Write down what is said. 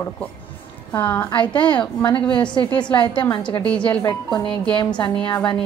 కొడుకు. అయితే మనకి సిటీస్లో అయితే మంచిగా డీజేలు పెట్టుకుని గేమ్స్ అని అవని.